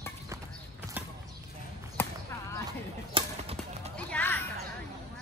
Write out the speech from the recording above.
Đi ra.